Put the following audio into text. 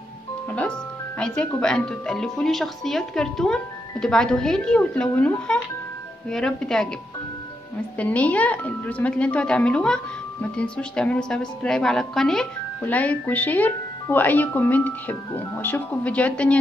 خلاص، عايزاكم بقى انتوا تألفوا لي شخصيات كرتون وتبعتوها لي وتلونوها، ويا رب تعجبكم. مستنيه الرسومات اللي انتوا هتعملوها. ما تنسوش تعملوا subscribe على القناة و like و share واي comment تحبوه، وأشوفكم في فيديوهات تانية.